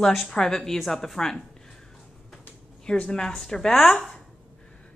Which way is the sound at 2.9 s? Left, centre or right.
Centre.